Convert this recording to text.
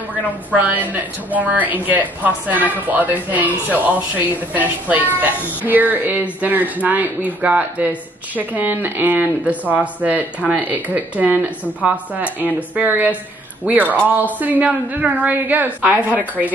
We're gonna run to Walmart and get pasta and a couple other things, so I'll show you the finished plate then. Here is dinner tonight. We've got this chicken and the sauce that kind of it cooked in, some pasta and asparagus. We are all sitting down to dinner and ready to go. I've had a craving.